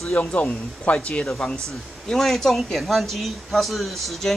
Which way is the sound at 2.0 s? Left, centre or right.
Centre.